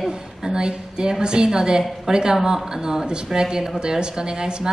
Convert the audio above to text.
いってほしいので、これからも女子プロ野球のことよろしくお願いします。